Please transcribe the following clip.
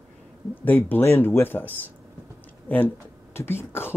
They blend with us. And to be